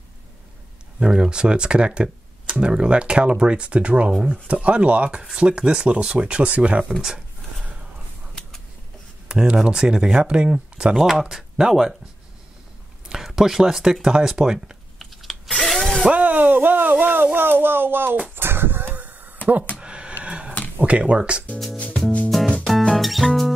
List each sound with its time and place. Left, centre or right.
0.9 s speech: centre
9.3 s speech: centre
11.0 s speech: centre
13.1 s speech: centre
15.0 s typing: centre
15.6 s spray: centre
16.1 s a sound: right
16.9 s speech: right
18.3 s a sound: right
19.8 s a sound: right
20.8 s speech: right
22.3 s music: centre